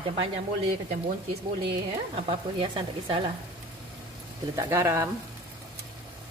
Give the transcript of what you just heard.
Kacang panjang boleh, kacang boncis boleh ya. Apa-apa hiasan tak kisahlah. Kita letak garam.